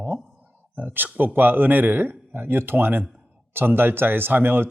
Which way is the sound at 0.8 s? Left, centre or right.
Right.